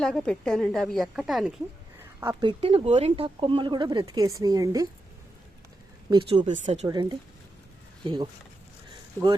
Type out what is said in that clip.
లాగా పెట్టానండి అవి ఎక్కటానికి. ఆ పెట్టిన గోరింటాకు కొమ్మలు కూడా బ్రతికేసినాయండి. మీకు చూపిస్తా చూడండి. ఇగో.